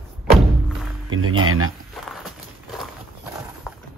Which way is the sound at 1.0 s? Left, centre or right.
Right.